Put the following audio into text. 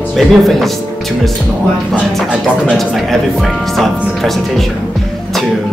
Maybe you think it's 2 minutes long, but I documented like everything, starting from the presentation to